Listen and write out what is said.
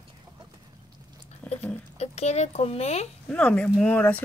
¿Quiere comer? No, mi amor, así.